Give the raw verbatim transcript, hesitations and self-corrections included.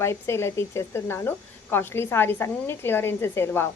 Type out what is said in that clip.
వైపు సేల్ అయితే ఇచ్చేస్తున్నాను. కాస్ట్లీ సారీస్ అన్ని clearance sale. Wow.